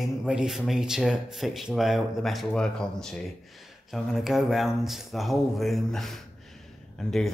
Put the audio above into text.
Ready for me to fix the rail, the metalwork onto. So I'm going to go round the whole room and do